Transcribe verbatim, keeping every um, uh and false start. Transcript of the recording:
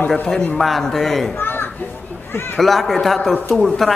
កឋិនបានទេខ្លះគេថាទៅទូលត្រៃ។